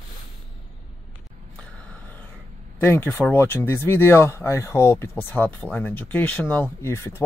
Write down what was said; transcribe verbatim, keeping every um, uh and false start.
Thank you for watching this video. I hope it was helpful and educational. If it